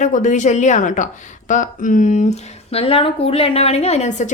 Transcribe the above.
കൊതുക് ശല്യമാണ് കേട്ടോ. അപ്പോൾ നല്ലോണം കൂടുതൽ എണ്ണ വേണമെങ്കിൽ അതിനനുസരിച്ച്.